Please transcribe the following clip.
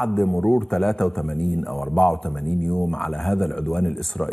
بعد مرور 83 أو 84 يوم على هذا العدوان الإسرائيلي.